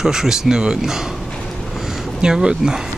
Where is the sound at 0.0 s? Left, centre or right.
Centre.